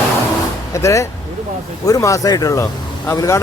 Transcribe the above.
എത്ര? ഒരു മാസമായിട്ടുള്ളൂ. ആ ഉദ്ഘാടനം.